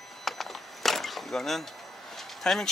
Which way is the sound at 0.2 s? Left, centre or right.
Centre.